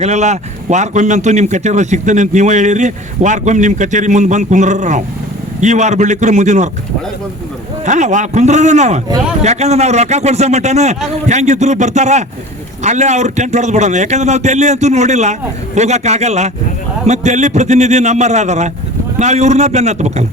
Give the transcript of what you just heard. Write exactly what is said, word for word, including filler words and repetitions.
ಹಗಲೆಲ್ಲ ವಾರಕ್ಕೊಮ್ಮೆ ಅಂತೂ ನಿಮ್ಮ ಕಚೇರಿ ಸಿಗ್ತೇನೆ ಅಂತ ನೀವೇ ಹೇಳಿರಿ. ವಾರಕ್ಕೊಮ್ಮೆ ನಿಮ್ಮ ಕಚೇರಿ ಮುಂದೆ ಬಂದು ಕುಂದ್ರ ನಾವು. ಈ ವಾರ ಬಿಡ್ಲಿಕ್ರೆ ಮುಂದಿನ ವಾರ ಹಾಂ ವಾ ಕುಂದ್ರದ ನಾವು. ಯಾಕಂದ್ರೆ ನಾವು ರೊಕ್ಕ ಕೊಡ್ಸೋ ಮಟನ ಹೆಂಗಿದ್ರು ಬರ್ತಾರ, ಅಲ್ಲೇ ಅವ್ರು ಟೆಂಟ್ ಹೊಡೆದು ಬಿಡೋಣ. ಯಾಕಂದ್ರೆ ನಾವು ಡೆಲ್ಲಿ ಅಂತೂ ನೋಡಿಲ್ಲ, ಹೋಗಕ್ಕಾಗಲ್ಲ. ಮತ್ತು ಡೆಲ್ಲಿ ಪ್ರತಿನಿಧಿ ನಮ್ಮರ ಅದಾರ, ನಾವು ಇವ್ರನ್ನ ಬೆನ್ನ ಹತ್ಬೇಕಲ್ಲ.